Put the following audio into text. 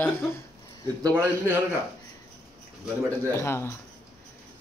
इतना बड़ा इमली नहीं खाने का, गले में अटक जाएगा। हाँ।